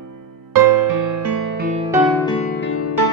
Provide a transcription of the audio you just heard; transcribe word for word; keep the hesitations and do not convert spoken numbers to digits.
(no speech)